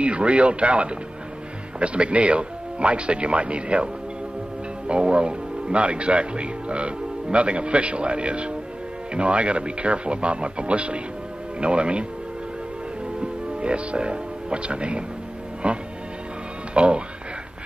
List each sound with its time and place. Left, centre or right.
0.0 s a man's voice: right
13.2 s a man's voice: right